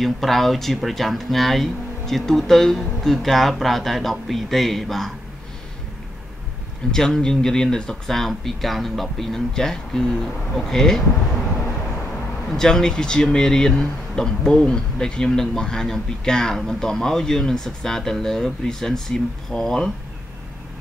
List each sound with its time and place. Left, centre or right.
0.0 s speech: centre
6.9 s speech: centre
12.4 s speech: centre